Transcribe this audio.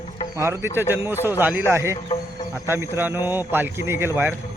मारुतीचा जन्मोत्सव झालेला आहे. आता मित्रांनो, पालखी निघेल बाहेर.